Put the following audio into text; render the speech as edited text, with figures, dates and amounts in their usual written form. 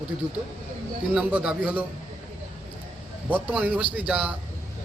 অতি দ্রুত। 3 নম্বর দাবি হলো, বর্তমান ইউনিভার্সিটি যা